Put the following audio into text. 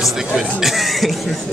Stick with it.